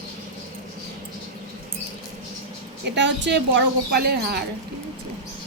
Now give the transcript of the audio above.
এটা হচ্ছে বড় গোপালের হার, ঠিক আছে।